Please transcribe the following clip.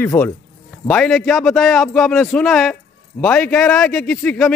Beautiful. भाई ने क्या बताया आपको, आपने सुना है। भाई कह रहा है कि किसी कमी।